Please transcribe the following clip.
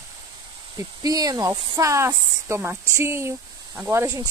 Pepino, alface, tomatinho. Agora a gente